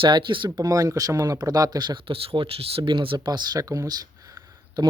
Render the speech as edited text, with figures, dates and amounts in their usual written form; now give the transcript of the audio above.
А ті собі помаленьку ще можна продати, ще хтось хоче собі на запас, ще комусь. Тому